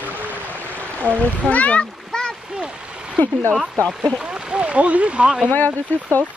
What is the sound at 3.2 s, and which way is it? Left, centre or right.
Speech, left.